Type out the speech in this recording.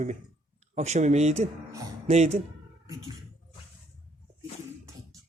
Akşam yemeği yedin? Ne yedin? Bir dilim. Bir dilim tek.